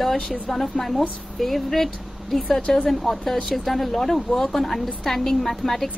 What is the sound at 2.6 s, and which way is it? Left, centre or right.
Speech, left.